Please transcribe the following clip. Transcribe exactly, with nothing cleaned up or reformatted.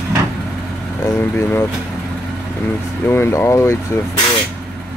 Hasn't been up. And it went all the way to the floor.